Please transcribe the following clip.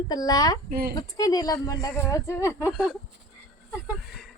తల్లా పుచ్చకాయ నీళ్ళ మండక రోజు.